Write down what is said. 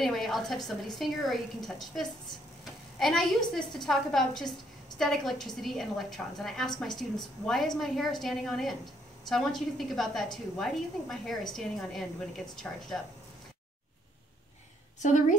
Anyway, I'll touch somebody's finger, or you can touch fists. And I use this to talk about just static electricity and electrons. And I ask my students, why is my hair standing on end? So I want you to think about that too. Why do you think my hair is standing on end when it gets charged up? So the reason